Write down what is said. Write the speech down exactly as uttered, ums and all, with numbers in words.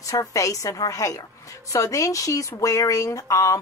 Her face and her hair. So then she's wearing um,